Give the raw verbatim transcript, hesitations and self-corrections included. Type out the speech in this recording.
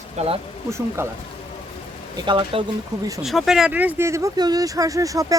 Colour, কুসুম colour, এই কালারটাও কিন্তু খুবই সুন্দর। শপের অ্যাড্রেস দিয়ে দিব, কেউ যদি সরাসরি শপে।